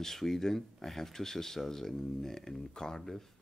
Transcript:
Sweden. I have two sisters in Cardiff.